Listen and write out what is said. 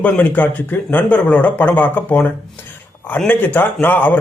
9 மணி காட்சிக்கு நண்பர்களோட படம் பார்க்க போனேன். அன்னைக்கு தான் நான் அவர்